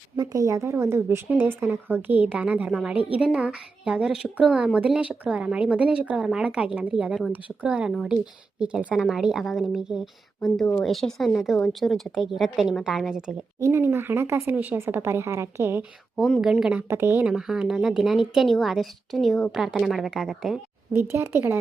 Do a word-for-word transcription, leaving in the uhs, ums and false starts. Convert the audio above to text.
ಮತ್ತು ಯಾವ್ದಾದ್ರು ಒಂದು ವಿಷ್ಣು ದೇವಸ್ಥಾನಕ್ಕೆ ಹೋಗಿ ದಾನ ಧರ್ಮ ಮಾಡಿ. ಇದನ್ನು ಯಾವ್ದಾದ್ರು ಶುಕ್ರವಾರ, ಮೊದಲನೇ ಶುಕ್ರವಾರ ಮಾಡಿ. ಮೊದಲನೇ ಶುಕ್ರವಾರ ಮಾಡೋಕ್ಕಾಗಿಲ್ಲ ಅಂದರೆ ಯಾವ್ದಾದ್ರು ಒಂದು ಶುಕ್ರವಾರ ನೋಡಿ ಈ ಕೆಲಸನ ಮಾಡಿ. ಆವಾಗ ನಿಮಗೆ ಒಂದು ಯಶಸ್ಸು ಅನ್ನೋದು ಒಂಚೂರು ಜೊತೆಗಿರುತ್ತೆ ನಿಮ್ಮ ತಾಳ್ಮೆ ಜೊತೆಗೆ. ಇನ್ನು ನಿಮ್ಮ ಹಣಕಾಸಿನ ವಿಷಯ ಸ್ವಲ್ಪ ಪರಿಹಾರಕ್ಕೆ ಓಂ ಗಣ್ ಗಣಪತಯೇ ನಮಃ ಅನ್ನೋದನ್ನ ದಿನನಿತ್ಯ ನೀವು ಆದಷ್ಟು ನೀವು ಪ್ರಾರ್ಥನೆ ಮಾಡಬೇಕಾಗತ್ತೆ. ವಿದ್ಯಾರ್ಥಿಗಳ.